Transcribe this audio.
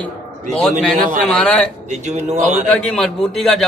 बहुत मेहनत से मारा है। कबूतर की मजबूती का।